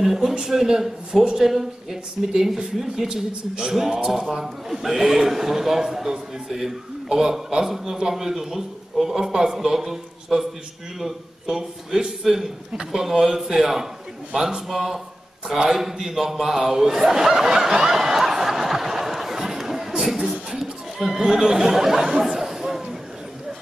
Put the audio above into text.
Eine unschöne Vorstellung, jetzt mit dem Gefühl hier zu sitzen, Schuld zu tragen. Nee, so darfst du das nicht sehen. Aber was ich noch sagen will, du musst auch aufpassen, dadurch, dass die Stühle so frisch sind von Holz her. Manchmal treiben die nochmal aus. Das piekt. Nur, nur, nur.